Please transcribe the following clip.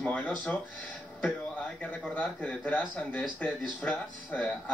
El oso, pero hay que recordar que detrás de este disfraz.